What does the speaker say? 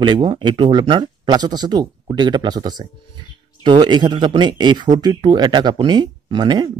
লাগিব। এইটো হ'ল আপোনাৰ প্লাছত আছেতো, গোটেইকেইটা প্লাছত আছে। তো এই ক্ষেত্ৰত আপুনি এই 42 এটাক আপুনি মানে।